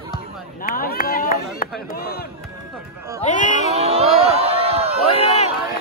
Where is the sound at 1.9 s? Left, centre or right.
Left.